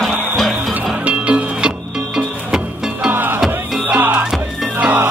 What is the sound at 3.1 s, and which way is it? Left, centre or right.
Music, right.